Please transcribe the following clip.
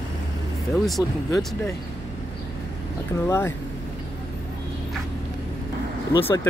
Philly's looking good today. Not gonna lie. It looks like